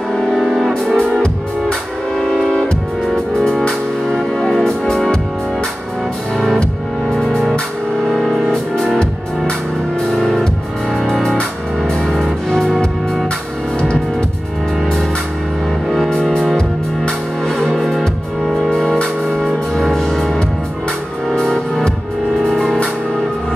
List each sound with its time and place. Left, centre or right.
0.1 s music: centre
1.2 s music: centre
3.3 s music: centre
6.3 s music: centre
8.1 s music: centre
15.9 s music: centre
19.4 s music: centre